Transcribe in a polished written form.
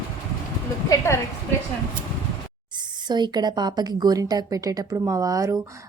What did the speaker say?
Look at her expression. So ఇక్కడ పాపకి గోరింటాకు పెట్టేటప్పుడు మా వారు